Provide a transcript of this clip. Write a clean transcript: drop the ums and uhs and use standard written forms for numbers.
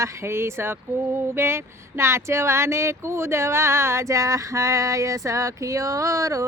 હે સકુબેન નાચવાને કૂદવા જાય સખીઓ.